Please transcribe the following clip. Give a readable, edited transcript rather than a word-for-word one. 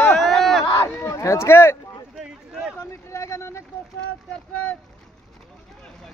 खींच के।